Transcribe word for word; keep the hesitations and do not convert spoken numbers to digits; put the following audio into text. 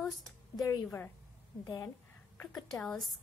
Crossed the river. Then crocodiles.